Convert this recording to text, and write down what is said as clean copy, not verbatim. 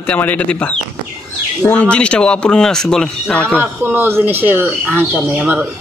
আমার এটা দিবা, কোন জিনিসটা অপূর্ণ আছে বলেন আমাকে। আমার কোনো জিনিসের আকাঙ্ক্ষা নেই আমার।